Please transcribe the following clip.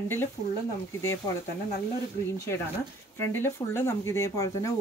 ഫ്രണ്ടിൽ ഫുള്ള് നമുക്ക് ഇതേപോലെ തന്നെ നല്ലൊരു ഗ്രീൻ ഷെയ്ഡാണ്. ഫ്രണ്ടിൽ ഫുള്ള് നമുക്ക് ഇതേപോലെ തന്നെ.